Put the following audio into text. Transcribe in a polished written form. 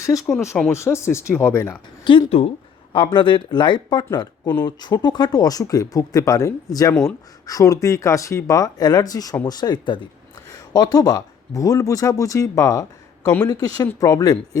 বিশেষ কোনো সমস্যার সৃষ্টি হবে না। কিন্তু আপনাদের লাইফ পার্টনার কোনো ছোটোখাটো অসুখে ভুগতে পারেন, যেমন সর্দি, কাশি বা অ্যালার্জির সমস্যা ইত্যাদি, অথবা ভুল বোঝাবুঝি বা কমিউনিকেশন প্রবলেম।